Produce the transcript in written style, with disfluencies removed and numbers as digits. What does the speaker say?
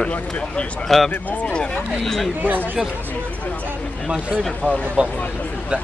Well, just my favourite part of the bottle is that.